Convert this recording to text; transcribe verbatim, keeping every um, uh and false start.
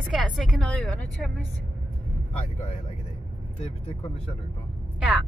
Jeg skal altså ikke have noget i ørerne, Thomas. Nej, det gør jeg heller ikke i dag. Det, det er kun, hvis jeg løber. Ja.